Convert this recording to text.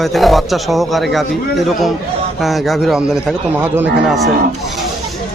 হয়ে থাকে, বাচ্চা সহকারে গাভী, এরকম গাভীর আমদানি থাকে। তো মহাজন এখানে আছে।